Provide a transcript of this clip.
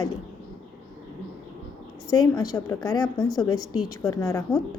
Same अशा प्रकारे आपण सगळे स्टिच करणार आहोत.